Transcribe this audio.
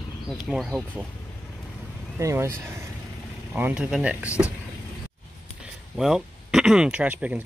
Looks more hopeful. Anyways, on to the next. Well, trash picking's